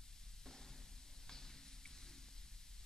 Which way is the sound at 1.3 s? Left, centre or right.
Centre.